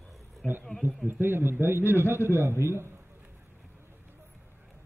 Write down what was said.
Voilà, donc le Diamond Bay, né le 22 avril.